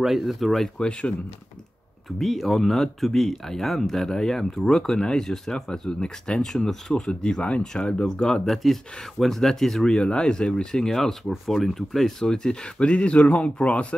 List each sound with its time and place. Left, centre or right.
0.0 s speech: centre
0.7 s speech: centre
2.1 s speech: centre; by 13.9 s left